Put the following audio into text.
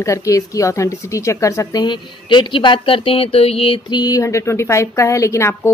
करके इसकी authenticity check कर सकते हैं। रेट की बात करते हैं तो ये 325 का है, लेकिन आपको